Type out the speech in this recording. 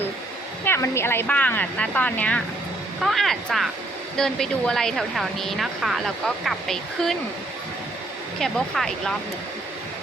เนี่ยมันมีอะไรบ้างอะนะตอนเนี้ย ก็อาจจะเดินไปดูอะไรแถวๆนี้นะคะ แล้วก็กลับไปขึ้น เคเบิลคาร์อีกรอบหนึ่ง